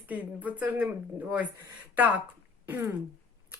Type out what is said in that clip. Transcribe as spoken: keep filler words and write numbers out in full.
Бо це ж не ось так.